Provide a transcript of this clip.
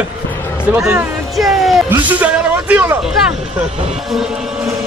C'est bon, t'as Je suis derrière la voiture là.